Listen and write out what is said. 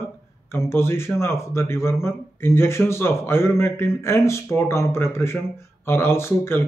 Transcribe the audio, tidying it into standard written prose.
Composition of the dewormer, injections of ivermectin and spot-on preparation are also calculated.